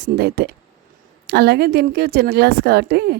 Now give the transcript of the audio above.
అయితే. అలాగే దీనికి చిన్న గ్లాస్ కాబట్టి.